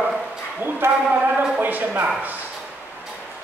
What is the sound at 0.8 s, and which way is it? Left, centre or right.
Speech, right.